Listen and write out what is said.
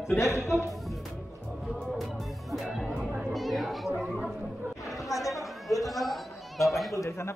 Sudah cukup? Tengah aja Pak, boleh tengah Pak. Bapaknya boleh dari sana.